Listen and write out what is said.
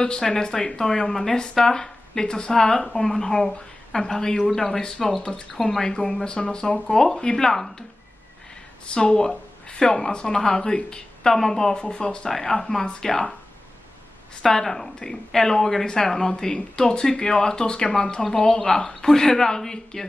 Sen nästa dag gör man nästa. Lite så här om man har en period där det är svårt att komma igång med sådana saker. Ibland så får man såna här ryck där man bara får för sig att man ska städa någonting eller organisera någonting. Då tycker jag att då ska man ta vara på det där rycket.